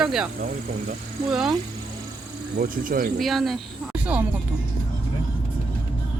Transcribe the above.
깜짝이야. 나오니까 온다. 뭐야? 뭐 진짜 이거. 미안해. 했어 아무것도. 그래?